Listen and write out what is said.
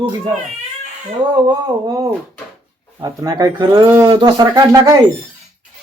दोघी जावा. हो हो हो, आता नाही काय खरं. दोसरा काढला काय?